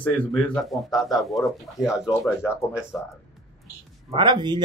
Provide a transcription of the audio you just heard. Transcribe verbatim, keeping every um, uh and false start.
Seis meses a contar agora, porque as obras já começaram. Maravilha.